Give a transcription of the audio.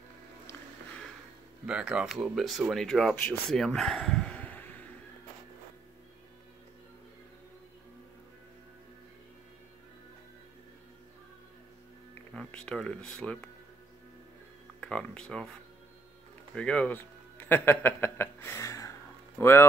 Back off a little bit so when he drops you'll see him. Oh, started to slip. Caught himself. There he goes. Well,